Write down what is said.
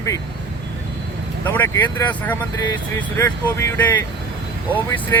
നമ്മുടെ കേന്ദ്ര സഹമന്ത്രി ശ്രീ സുരേഷ് ഗോപിയുടെ ഓഫീസിലെ.